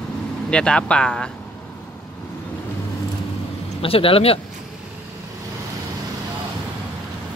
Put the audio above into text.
Lihat apa? Masuk dalam yuk.